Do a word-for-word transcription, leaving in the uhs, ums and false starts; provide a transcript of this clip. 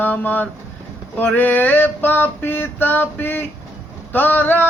আমার। ওরে পাপি তাপি তরা।